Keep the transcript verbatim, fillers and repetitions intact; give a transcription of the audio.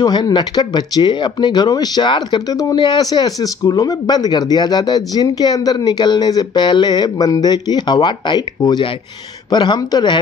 जो है नटखट बच्चे अपने घरों में शरारत करते हैं तो उन्हें ऐसे ऐसे स्कूलों में बंद कर दिया जाता है जिनके अंदर निकलने से पहले बंदे की हवा टाइट हो जाए। पर हम तो रह।